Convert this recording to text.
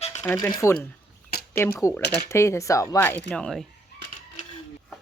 ให้มันเป็นฝุ่น เต็มคุแล้วก็เทใส่สอบไว้พี่น้องเอ้ย